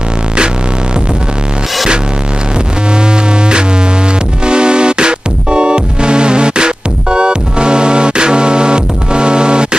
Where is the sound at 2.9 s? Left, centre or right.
Right.